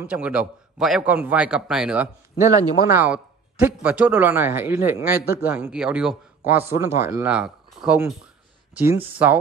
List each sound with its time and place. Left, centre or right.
0.0 s a man's voice: centre
2.7 s a man's voice: left
3.0 s a man's voice: centre